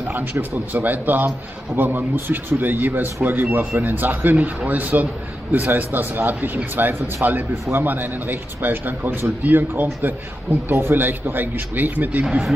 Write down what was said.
Anschrift und so weiter haben, aber man muss sich zu der jeweils vorgeworfenen Sache nicht äußern. Das heißt, das rate ich im Zweifelsfalle, bevor man einen Rechtsbeistand konsultieren konnte und da vielleicht noch ein Gespräch mit dem geführt.